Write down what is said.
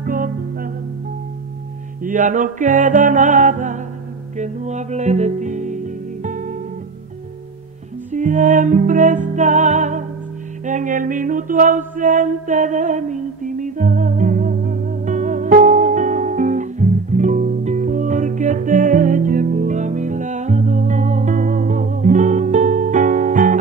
Copa, ya no queda nada que no hable de ti. Siempre estás en el minuto ausente de mi intimidad, porque te llevo a mi lado.